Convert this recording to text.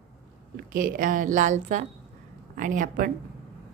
लालचा आणि आपण.